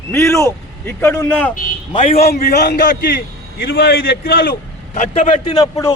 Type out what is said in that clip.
మీరు ఇక్కడున్న my home విహాంగాకి 25 ఎకరాలు కట్టబెట్టినప్పుడు.